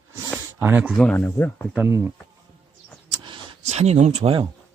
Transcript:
안에 구경은 안 하고요. 일단 산이 너무 좋아요.